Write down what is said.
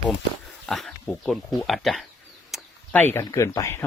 ผม ปลูกก้นคูอาจจะ ใกล้กันเกินไป